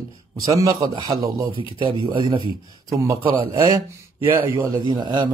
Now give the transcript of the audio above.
المسمى قد أحل الله في كتابه وأذن فيه. ثم قرأ الآية: يا أيها الذين آمنوا.